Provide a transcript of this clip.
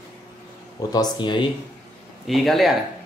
O Tosquinho aí. E galera,